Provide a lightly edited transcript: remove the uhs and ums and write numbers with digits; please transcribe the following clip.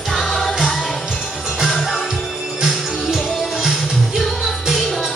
Starlight, yeah, you must be my.